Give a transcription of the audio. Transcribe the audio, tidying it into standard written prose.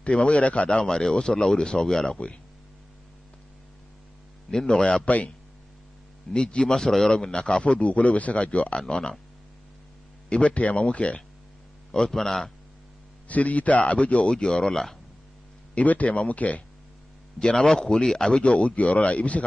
Tɛyamamu yɛrɛ k'a d'a ma dɛ, o sɔrɔla o de sababuya la koyi. Ni nɔgɔyaba in, ni ji ma sɔrɔ yɔrɔ min na, k'a fɔ dugukolo bɛ se ka jɔ a nɔ na, i bɛ tɛyamamu kɛ. O tuma na selijita a bɛ jɔ o jɔyɔrɔ la. I bɛ tɛyamamu kɛ, janaba koli a bɛ jɔ o jɔyɔrɔ la, i bɛ se ka.